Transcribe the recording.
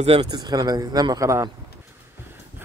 זען וואס טוט זיך אינעווייניג, נעם מיך אריין.